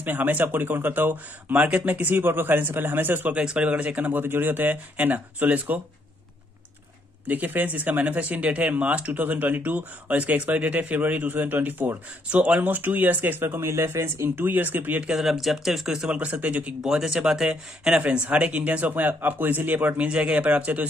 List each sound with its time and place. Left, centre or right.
0.0 s speech: right
3.4 s speech: right
7.2 s speech: right
12.3 s a man's voice: right
12.6 s speech: right
13.6 s speech: right
14.4 s speech: right
15.0 s speech: centre
16.1 s a man's voice: right
16.8 s speech: centre
17.9 s speech: right
20.1 s a man's voice: right